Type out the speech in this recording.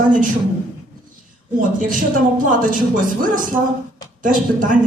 Питання чому? От, якщо там оплата чогось виросла, теж питання.